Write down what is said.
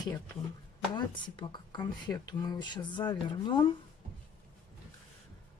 Конфету, да, типа как конфету. Мы его сейчас завернем.